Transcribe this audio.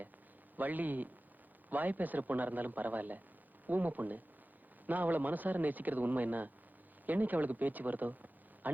வள்ளி வாய் பேசுற பொண்ணா இருந்தாலும் பரவாயில்ல, ஊமை பொண்ணு. நான் அவளை மனசார நேசிக்கிறது உண்மை என்ன? என்னைக்கு அவளுக்கு பேச்சு வருதோ?